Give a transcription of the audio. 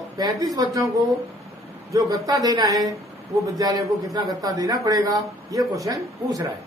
35 बच्चों को जो गत्ता देना है वो विद्यालय को कितना गत्ता देना पड़ेगा, ये क्वेश्चन पूछ रहा है।